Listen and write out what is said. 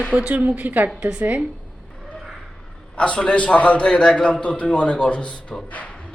কচুরমুখী কাটতেছে। আসলে সকাল থেকে দেখলাম তো তুমি অনেক অসুস্থ।